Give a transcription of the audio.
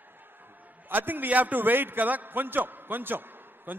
I think we have to wait కదా, కొంచెం కొంచెం.